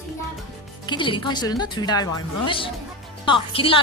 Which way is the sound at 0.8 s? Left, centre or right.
Centre.